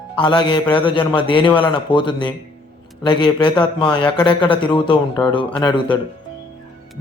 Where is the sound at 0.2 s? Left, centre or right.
Centre.